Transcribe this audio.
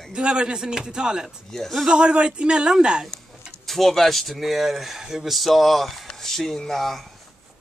Du har varit med sedan 90-talet. Yes. Men vad har det varit emellan där? Två världsturnéer, USA, Kina.